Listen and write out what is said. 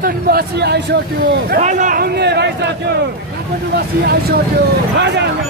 काठमाडौँवासी आइसक्यो, राजा आउने भइसक्यो। काठमाडौँवासी आइसक्यो। राजा।